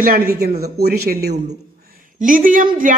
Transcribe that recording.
ഇരിക്കുന്നത്, ഒരു ഷെല്ലേ ഉള്ളൂ. ലിഥിയം.